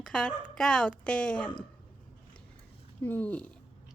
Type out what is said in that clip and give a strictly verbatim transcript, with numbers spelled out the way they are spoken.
คะเก้าแต้ม นี่